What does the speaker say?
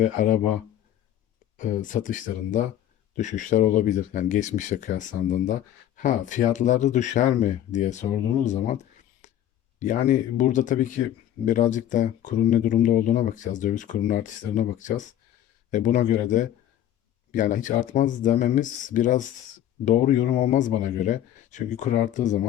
Araba satışlarında düşüşler olabilir. Yani geçmişe kıyaslandığında. Ha, fiyatları düşer mi diye sorduğunuz zaman, yani burada tabii ki birazcık da kurun ne durumda olduğuna bakacağız. Döviz kurunun artışlarına bakacağız. Buna göre de yani hiç artmaz dememiz biraz doğru yorum olmaz bana göre. Çünkü kur arttığı zaman